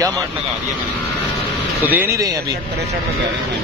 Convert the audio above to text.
क्या मान लगा दिया मैंने। तो दे नहीं रहे हैं अभी? 63 में कह रहे हैं।